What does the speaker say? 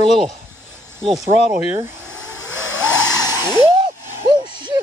A little throttle here. Woo! Oh, shit!